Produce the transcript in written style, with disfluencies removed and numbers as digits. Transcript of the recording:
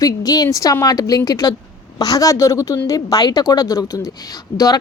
Swiggy, Instamart, బ్లింకిట్లో బాగా దొరుకుతుంది, బయట కూడా దొరుకుతుంది.